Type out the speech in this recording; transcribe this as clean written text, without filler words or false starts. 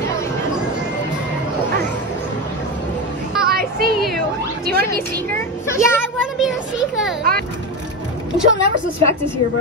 I see you. Do you want to be a seeker? Yeah, I want to be the seeker. All right. And she'll never suspect us here, bro.